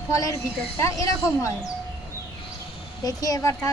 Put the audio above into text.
ফলের ভিতরটা এরকম হয়। দেখি এবার।